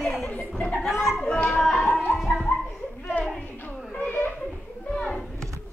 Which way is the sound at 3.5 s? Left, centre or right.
Left.